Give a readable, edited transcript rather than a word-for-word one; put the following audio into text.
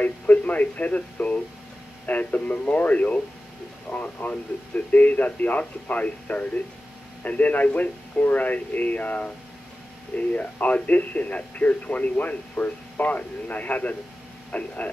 I put my pedestal at the memorial on the day that the Occupy started, and then I went for a audition at Pier 21 for a spot, and I had an